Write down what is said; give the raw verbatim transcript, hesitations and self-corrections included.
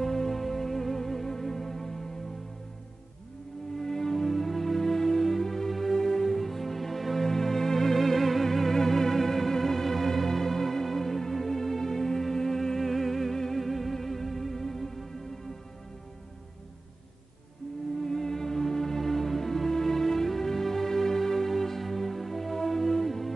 (no speech)